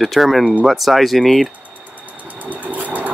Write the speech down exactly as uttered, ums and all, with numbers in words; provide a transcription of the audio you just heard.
Determine what size you need.